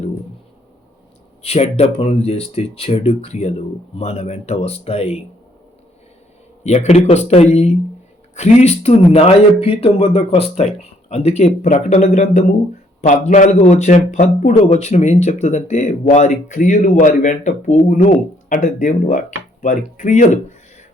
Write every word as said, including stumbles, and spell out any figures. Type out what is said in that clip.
చెడ్డ పనులు చేస్తే చెడు క్రియలు మన వెంట వస్తాయి. ఎక్కడికి వస్తాయి? క్రీస్తు న్యాయపీఠం వద్దకు వస్తాయి. అందుకే ప్రకటన గ్రంథము పద్నాలుగో అధ్యాయం పదమూడో వచనం ఏం చెప్తుందంటే, వారి క్రియలు వారి వెంట పోవును. అంటే దేవుని వాక్యం, వారి క్రియలు.